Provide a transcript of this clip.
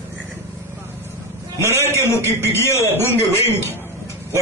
Manake mkipigia wabunge wengi.